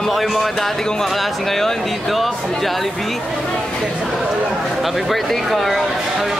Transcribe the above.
Ko yung mga dati kong kaklase ngayon dito sa Jollibee. Happy birthday, Carl! Happy